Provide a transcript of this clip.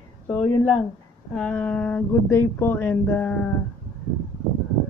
So, yun lang. Good day po and